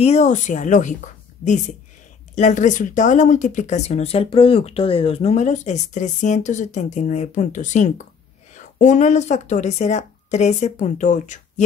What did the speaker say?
O sea lógico. Dice, el resultado de la multiplicación, o sea el producto de dos números, es 379.5. Uno de los factores era 13.8 y